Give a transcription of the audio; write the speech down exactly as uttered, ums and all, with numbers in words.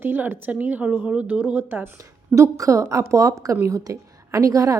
अडचणी हळूहळू दूर होतात, दुःख आपोआप कमी होते आणि घरात.